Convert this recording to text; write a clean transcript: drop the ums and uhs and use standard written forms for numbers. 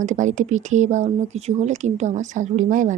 আমাদের বাড়িতে পিঠে বা অন্য কিছু হলে কিন্তু আমার শাশুড়ি মাই বানায়।